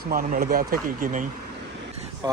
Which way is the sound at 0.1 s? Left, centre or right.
Right.